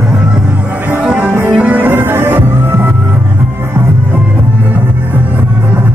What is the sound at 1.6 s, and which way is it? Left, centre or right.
Music, right.